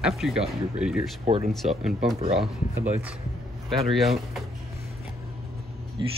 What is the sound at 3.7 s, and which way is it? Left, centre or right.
Speech, centre.